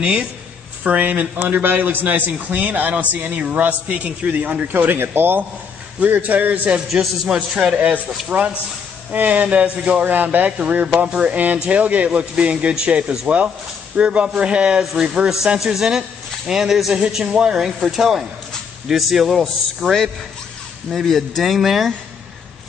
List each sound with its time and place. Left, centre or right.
0.0 s a man's voice: right
4.9 s a man's voice: right
5.9 s a man's voice: right
6.9 s speech: centre
8.3 s a man's voice: right
10.0 s a man's voice: right
11.1 s a man's voice: right
11.3 s a man's voice: right
15.4 s speech: centre